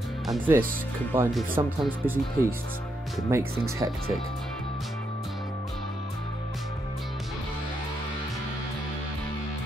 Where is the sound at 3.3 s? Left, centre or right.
Centre.